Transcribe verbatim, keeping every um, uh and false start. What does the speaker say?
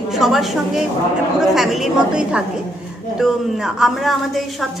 সবার সঙ্গে পুরো ফ্যামিলির মতোই থাকে। তো আমরা আমাদের সব।